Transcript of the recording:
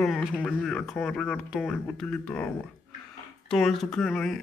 Acabo de regar todo el botilito de agua. Todo esto que ven ahí.